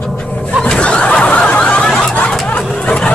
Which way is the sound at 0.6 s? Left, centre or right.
Left.